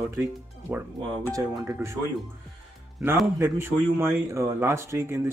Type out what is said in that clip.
Trick which I wanted to show you. Now let me show you my last trick in this.